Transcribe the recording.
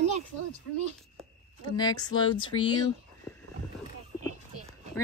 Next load's for me. The next load's for you. We're